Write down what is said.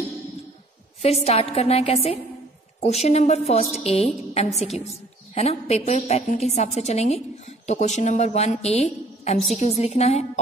फिर स्टार्ट करना है कैसे? Question number first A MCQs, है ना, पेपर पैटर्न के हिसाब से चलेंगे। तो question number 1A MCQs लिखना है।